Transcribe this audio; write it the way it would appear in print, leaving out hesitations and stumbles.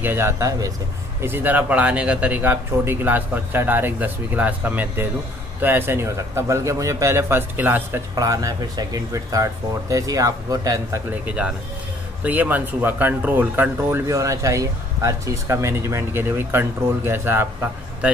किया जाता है। वैसे इसी तरह पढ़ाने का तरीका, आप छोटी क्लास का बच्चा डायरेक्ट 10वीं क्लास का मैथ दे दूँ तो ऐसे नहीं हो सकता, बल्कि मुझे पहले फर्स्ट क्लास का पढ़ाना है, फिर सेकंड, फिर थर्ड, फोर्थ, ऐसे ही आपको 10th तक लेके जाना है। तो ये मंसूबा, कंट्रोल भी होना चाहिए हर चीज़ का मैनेजमेंट के लिए, भाई कंट्रोल कैसा है आपका।